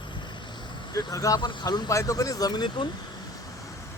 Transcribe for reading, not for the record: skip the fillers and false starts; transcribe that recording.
जे ढगा आपण खालून पाहतो का नाही जमिनीतून.